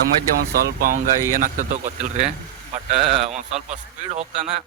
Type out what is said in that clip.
ಮಧ್ಯೆ ಒಂದು ಸ್ವಲ್ಪ ಅವಂಗ ಏನಾಗ್ತೈತೋ ಗೊತ್ತಿಲ್ರಿ, ಬಟ್ ಒಂದು ಸ್ವಲ್ಪ ಸ್ಪೀಡ್ ಹೋಗ್ತಾನ.